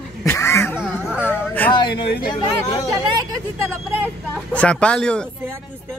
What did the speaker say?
Ay, no dice que no lo presta. Ya ve que si te lo presta. San Palio. O sea que usted